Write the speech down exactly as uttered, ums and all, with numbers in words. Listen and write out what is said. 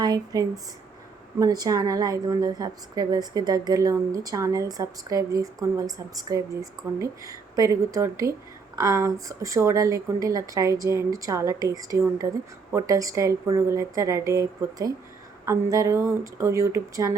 Hi friends, మన channel ఐదు వందల సబ్స్క్రైబర్స్కి దగ్గరలో ఉంది. ఛానల్ సబ్స్క్రైబ్ చేసుకొని వాళ్ళు సబ్స్క్రైబ్ చేసుకోండి. పెరుగుతోటి సోడా లేకుంటే ఇలా ట్రై చేయండి, చాలా టేస్టీ ఉంటుంది. హోటల్ స్టైల్ పునుగులు అయితే రెడీ అయిపోతాయి. అందరూ యూట్యూబ్ ఛానల్.